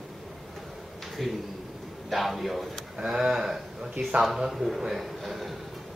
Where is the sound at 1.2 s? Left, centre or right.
Centre.